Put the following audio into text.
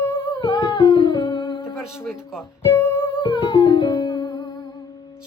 Тепер швидко.